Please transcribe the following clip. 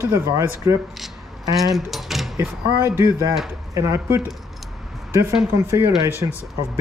To the Vise grip, and if I do that and I put different configurations of